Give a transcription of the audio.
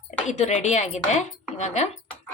ಇದು ರೆಡಿ ಆಗಿದೆ ಇವಾಗ.